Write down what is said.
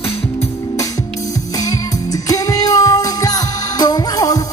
To give me all you got, don't hold.